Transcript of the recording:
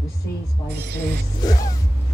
Was seized by the police.